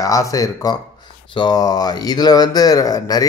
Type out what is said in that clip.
ஆசை இருக்கும். ஸோ இதில் வந்து நிறைய.